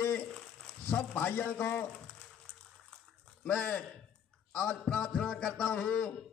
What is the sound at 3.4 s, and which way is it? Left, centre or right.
A man's voice, centre.